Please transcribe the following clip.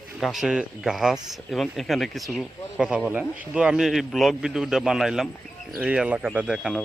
ঘাসে ঘাস এবং এখানে কিছু কথা বলেন। শুধু আমি এই ব্লগ ভিডিওটা বানাইলাম এই এলাকাটা দেখানোর।